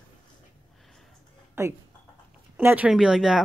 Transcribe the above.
Like, not trying to be like that.